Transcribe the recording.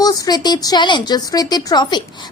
Smriti challenge Smriti trophy.